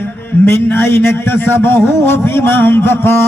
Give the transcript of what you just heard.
മിൻ ഐന ഇക്തസബഹു വഫീമാ അൻഫഖ.